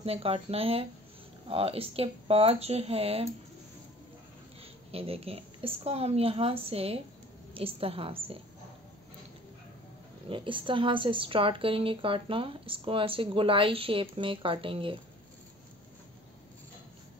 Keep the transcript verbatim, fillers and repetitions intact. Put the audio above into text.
आपने काटना है। और इसके बाद जो है ये देखें, इसको हम यहाँ से इस तरह से इस तरह से स्टार्ट करेंगे काटना। इसको ऐसे गोलाई शेप में काटेंगे।